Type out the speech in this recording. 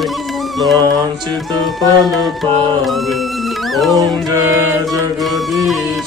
वांछित फल पावे। ओम जय जगदीश।